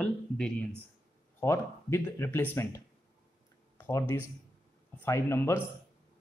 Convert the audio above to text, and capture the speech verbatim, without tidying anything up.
Variance for with replacement for these five numbers.